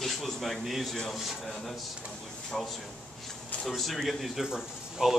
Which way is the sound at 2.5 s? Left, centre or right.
Centre.